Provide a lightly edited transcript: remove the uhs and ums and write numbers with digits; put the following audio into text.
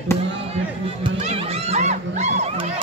Dua versus Maluku.